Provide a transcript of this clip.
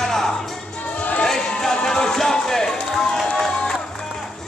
Reșița 07.